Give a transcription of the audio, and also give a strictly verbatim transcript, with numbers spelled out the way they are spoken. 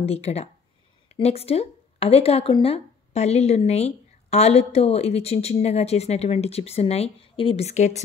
ఉంది ఇక్కడ. నెక్స్ట్ అవే కాకుండా పల్లీలు ఉన్నాయి, ఆలుతో ఇవి చిన్న చిన్నగా చేసినటువంటి చిప్స్ ఉన్నాయి, ఇవి బిస్కెట్స్.